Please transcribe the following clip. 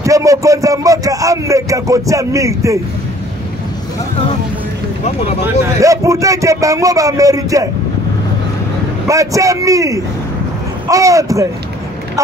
Ke mokonzi ya mboka ameka kotia mur te. Et pourtant ke bango baaméricain batia mur entre.